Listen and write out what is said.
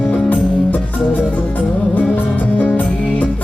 ఏకస్వరముతో.